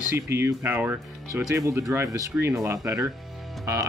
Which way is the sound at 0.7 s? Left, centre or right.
Right.